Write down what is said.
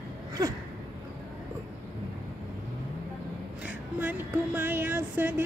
मन को माया।